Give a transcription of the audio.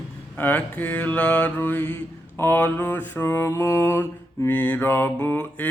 একলা রই অলস মন নীরব।